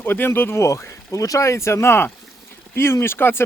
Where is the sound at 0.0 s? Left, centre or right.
Left.